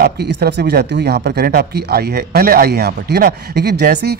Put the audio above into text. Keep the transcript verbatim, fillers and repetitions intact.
आपकी इस तरफ से भी जाती हुई यहाँ पर करंट आपकी आई है, पहले आई है यहाँ पर, ठीक है ना। लेकिन जैसे ही